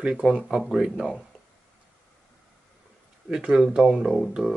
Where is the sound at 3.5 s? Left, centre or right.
Centre.